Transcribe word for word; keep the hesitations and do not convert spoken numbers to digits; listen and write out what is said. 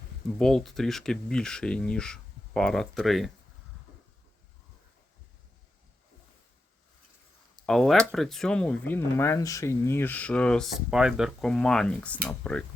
Болт трішки більший, ніж пара три. Але при цьому він менший, ніж Spyderco Manix, наприклад.